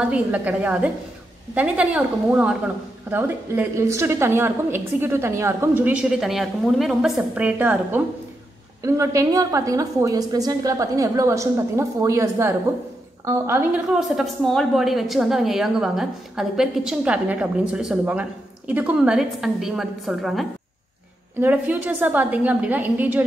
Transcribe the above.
இதில் கிடையாது. தனித்தனியாக இருக்கும் மூணு ஆர்கனும். அதாவது லெஜிஸ்லேட்டிவ் தனியாக இருக்கும், எக்ஸிக்யூட்டிவ் தனியாக இருக்கும், ஜுடிஷியரி தனியாக இருக்கும். மூணுமே ரொம்ப செப்பரேட்டாக இருக்கும். இவங்களோட டென்யூர் பார்த்தீங்கன்னா 4 இயர்ஸ். பிரசிடென்ட்க்கெல்லாம் பார்த்தீங்கன்னா எவ்வளோ வருஷம்னு பார்த்தீங்கன்னா 4 இயர்ஸ் தான் இருக்கும். அவங்களுக்கும் ஒரு set of small body வச்சு வந்து அவங்க இயங்குவாங்க. அதுக்கு பேர் கிச்சன் கேபினெட் அப்படின்னு சொல்லி சொல்லுவாங்க. இதுக்கும் merits and demerits சொல்கிறாங்க. இதோட ஃபியூச்சர்ஸாக பார்த்தீங்க அப்படின்னா இண்டிவிஜுவல்.